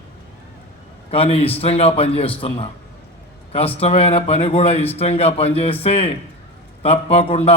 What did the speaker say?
కానీ ఇష్టంగా పనిచేస్తున్నా. కష్టమైన పని కూడా ఇష్టంగా పనిచేస్తే తప్పకుండా.